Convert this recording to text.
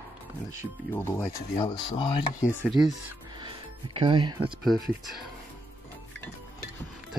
And it should be all the way to the other side. Yes, it is. Okay, that's perfect.